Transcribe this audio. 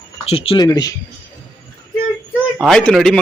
ಚುಚ್ಚುಲಿ ನಡಿ. ಆಯ್ತು ನಡಿ.